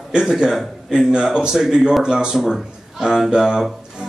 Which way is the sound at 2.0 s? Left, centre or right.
Centre.